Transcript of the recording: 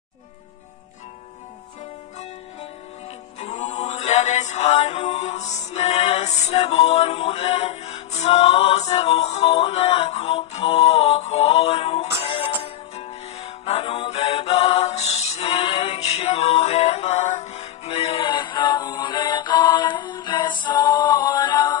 بودنت هنوز مثل بارونه، تازه و خنک و پاک و آرومه. منو ببخش تکیه‌گاه من، مهربون قلب زارم.